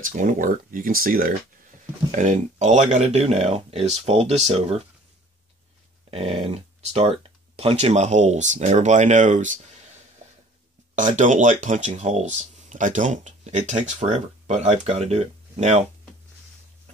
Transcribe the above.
It's going to work. You can see there. And then all I got to do now is fold this over and start punching my holes. Now everybody knows I don't like punching holes. I don't. It takes forever, but I've got to do it. Now,